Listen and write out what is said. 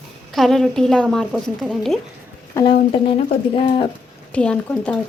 Colour T లాగా మారిపోతుంది కదండి, అలా ఉంటేనైనా కొద్దిగా టీ అనుకొని తాగుతాను.